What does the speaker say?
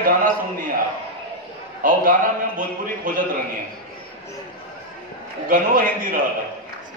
गाना सुननी आप और गाना में हम भोजपुरी खोजत रहनी है, गनो हिंदी रहल।